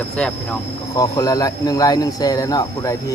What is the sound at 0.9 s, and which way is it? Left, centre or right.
Speech, centre.